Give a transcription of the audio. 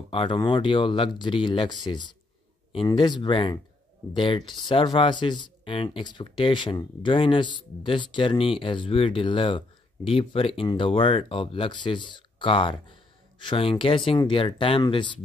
Automotive luxury Lexus. In this brand that surpasses and expectation, join us this journey as we delve deeper in the world of Lexus car, showcasing their timeless.